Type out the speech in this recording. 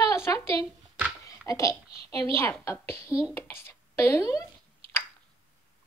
Something. Okay, and we have a pink spoon.